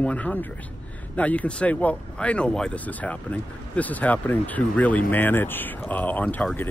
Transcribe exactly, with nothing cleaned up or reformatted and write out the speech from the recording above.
one hundred. Now you can say, well, I know why this is happening. This is happening to really manage uh, on-target.